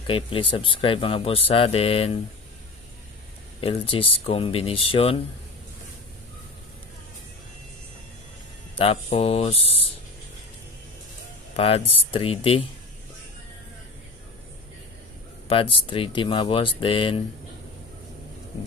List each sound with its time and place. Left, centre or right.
0.0 s speech: left
3.6 s speech: left
8.7 s speech: left
11.5 s speech: left
15.4 s speech: left